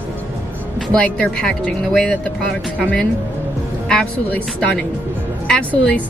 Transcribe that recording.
Like their packaging, the way that the products come in, absolutely stunning. Absolutely.